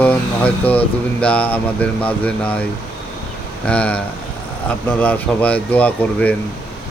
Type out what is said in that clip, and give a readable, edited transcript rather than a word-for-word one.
হয়তো জুবিনদা আমাদের মাঝে নাই। হ্যাঁ, আপনারা সবাই দোয়া করবেন।